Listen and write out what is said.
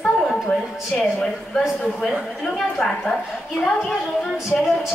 Pământul, cerul, văzduhul, lumea toată, erau din rândul celor.